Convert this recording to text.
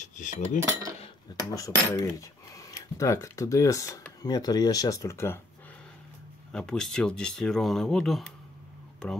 Здесь воды для того, чтобы проверить. Так, ТДС метр я сейчас только опустил в дистиллированную воду.